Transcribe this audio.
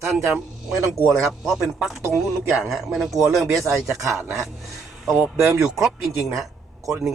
ท่านจะไม่ต้องกลัวเลยครับ เพราะเป็นปลั๊กตรงรุ่นทุกอย่างฮะไม่ต้องกลัวเรื่อง BSI จะขาดนะฮะ ระบบเดิมอยู่ครบจริงๆนะฮะกดหนึ่ง